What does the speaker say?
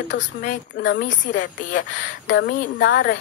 तो उसमें नमी सी रहती है, नमी ना रहे।